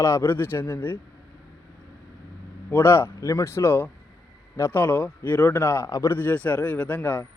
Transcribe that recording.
అభివృద్ధి చెందింది. కూడా లిమిట్స్లో గతంలో ఈ రోడ్డున అభివృద్ధి చేశారు. ఈ విధంగా.